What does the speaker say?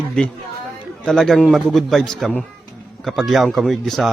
Igdi. Talagang magu-good vibes kamo kapag yaon kamo igdi sa